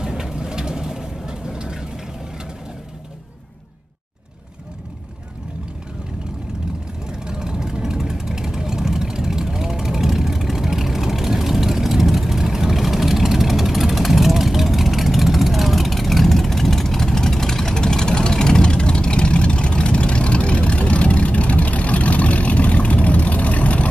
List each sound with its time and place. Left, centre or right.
0.0 s vehicle: centre
7.1 s vehicle: centre; by 23.9 s left